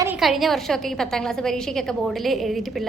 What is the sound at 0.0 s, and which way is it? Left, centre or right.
A woman's voice, centre.